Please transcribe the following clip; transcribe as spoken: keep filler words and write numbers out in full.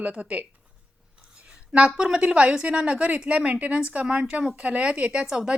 बोलत होते. नागपूरमधील वायुसेना नगर इथल्या मेंटेनन्स कमांडच्या मुख्यालयात येत्या चौदा.